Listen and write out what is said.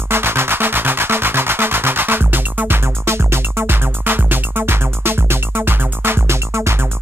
(no speech)